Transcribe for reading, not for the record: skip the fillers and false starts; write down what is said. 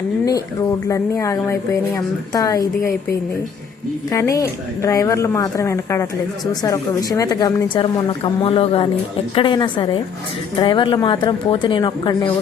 అన్ని రోడ్లన్నీ ఆగమైపోయినాయి, అంతా ఇదిగా అయిపోయింది. కానీ డ్రైవర్లు మాత్రం వెనకాడట్లేదు. చూసారు, ఒక విషయం అయితే గమనించారు, మొన్న ఖమ్మంలో కానీ ఎక్కడైనా సరే డ్రైవర్లు మాత్రం పోతే నేను ఒక్కడనే.